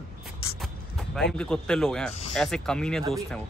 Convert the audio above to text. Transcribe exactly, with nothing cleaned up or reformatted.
भाई उनके कुत्ते लोग हैं, ऐसे कमीने दोस्त हैं वो।